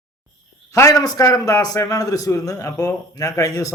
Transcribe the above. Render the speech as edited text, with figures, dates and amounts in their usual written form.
Hi നമസ്കാരം, ദാസേട്ടനാണ് തൃശ്ശൂരിൽ നിന്ന്. അപ്പോൾ ഞാൻ കഴിഞ്ഞ ദിവസം